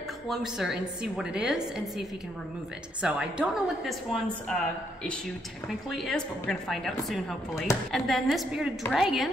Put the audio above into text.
Closer and see what it is and see if he can remove it. So I don't know what this one's issue technically is, but we're gonna find out soon, hopefully. And then this bearded dragon.